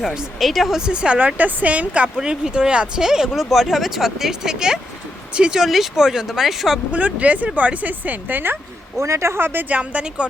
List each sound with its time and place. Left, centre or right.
0.3 s speech: centre
0.8 s speech: centre
6.9 s speech: right
9.0 s speech: right
9.6 s speech: right